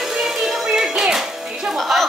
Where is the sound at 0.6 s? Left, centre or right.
Centre.